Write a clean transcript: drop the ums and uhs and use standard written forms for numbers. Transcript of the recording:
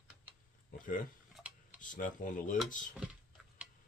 Okay, snap on the lids.